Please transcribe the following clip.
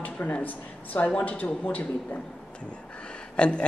Entrepreneurs. So I wanted to motivate them. And